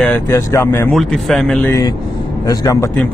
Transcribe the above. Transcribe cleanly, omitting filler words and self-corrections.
יש גם multi family, יש גם בתים.